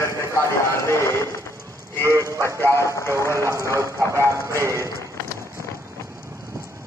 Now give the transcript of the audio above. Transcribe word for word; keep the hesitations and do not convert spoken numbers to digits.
कृपया ध्यान दें, एक पचास चौवन लखनऊ छपरा एक्सप्रेस।